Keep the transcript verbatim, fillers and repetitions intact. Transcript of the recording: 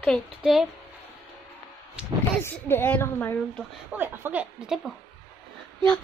Okay, today is the end of my room tour. Oh wait, I forget the table. Yep.